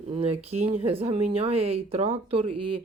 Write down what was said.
Кінь заміняє і трактор, і.